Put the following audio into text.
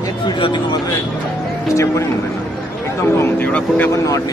1 fit जतिको मात्रै step पनि हुँदैन, एकदम कम हुन्छ, एउटा खुट्टा पनि नअट्ने।